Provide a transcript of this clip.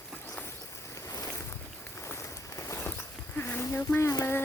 ห่านเยอะมากเล